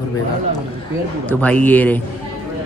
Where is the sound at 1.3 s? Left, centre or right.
Centre.